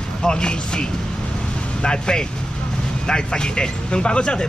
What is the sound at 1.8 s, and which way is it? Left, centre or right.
Speech, left.